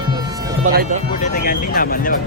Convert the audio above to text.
बघा इथं. कुठे ते कॅन्टीन सामान बघ.